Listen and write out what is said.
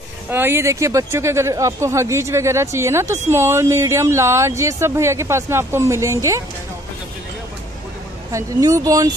ये देखिए बच्चों के अगर आपको हगीज वगैरह चाहिए ना तो small, medium, large ये सब भैया के पास में आपको मिलेंगे। हाँ जी, न्यू बॉर्न।